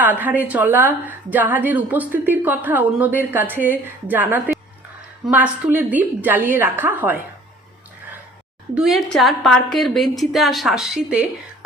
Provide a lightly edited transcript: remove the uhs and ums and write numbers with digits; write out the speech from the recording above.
আধারে চলা জাহাজের উপস্থিতির কথা অন্যদের কাছে জানাতে মাস্তুলে দ্বীপ জ্বালিয়ে রাখা হয়। 2-4 পার্কের বেঞ্চিতে আর শাসিতে।